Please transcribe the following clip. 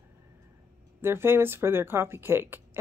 They're famous for their coffee cake.